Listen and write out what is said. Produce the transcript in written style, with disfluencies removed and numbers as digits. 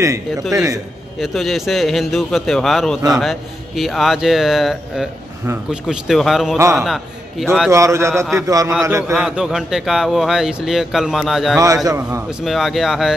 नहीं, ये तो जैसे हिंदू का त्यौहार होता है कि आज कुछ कुछ त्यौहार होता है ना कि दो त्योहार हो जाता है, तीन त्योहार मना लेते हैं। 2 घंटे का वो है इसलिए कल माना जाएगा। ऐसा, हाँ। उसमें आ गया है।